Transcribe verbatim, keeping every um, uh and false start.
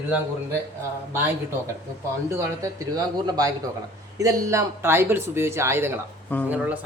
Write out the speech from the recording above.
തിരുവിതാംകൂറിന്റെ bank token, പണ്ട് കാലത്തെ തിരുവിതാംകൂറിന്റെ ബാങ്ക് ടോക്കൺ. ഇതെല്ലാം ട്രൈബൽസ് ഉപയോഗിച്ച ആയുധങ്ങളാണ്. അങ്ങനെയുള്ള.